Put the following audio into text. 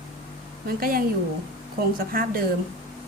มันก็ยังอยู่คงสภาพเดิม